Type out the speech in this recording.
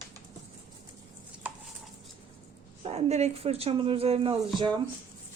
Ben direkt fırçamın üzerine alacağım.